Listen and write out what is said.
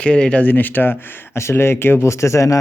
এটা জিনিসটা আসলে কেউ বুঝতে চায় না।